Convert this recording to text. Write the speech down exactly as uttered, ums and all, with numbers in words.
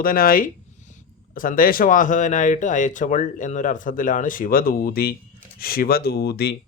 ദൂതനായി, സന്ദേശവാഹകനായിട്ട് അയച്ചവൾ എന്നൊരർത്ഥത്തിലാണ് Shivaduti. Shivaduti.